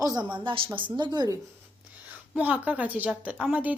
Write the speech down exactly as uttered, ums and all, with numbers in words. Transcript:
O zaman da açmasını da görün. Muhakkak açacaktır. Ama